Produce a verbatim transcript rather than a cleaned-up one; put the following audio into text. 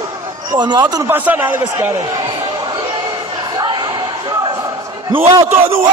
Pô, no alto não passa nada com esse cara aí. No alto, no alto!